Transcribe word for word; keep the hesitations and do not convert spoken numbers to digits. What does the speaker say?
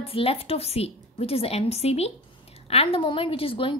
Left of C, which is M C B, and the moment which is going